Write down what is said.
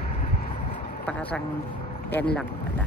Parang 10 lang pala.